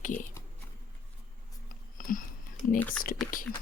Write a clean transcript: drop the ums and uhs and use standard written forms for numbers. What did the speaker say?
ওকে, next দেখি।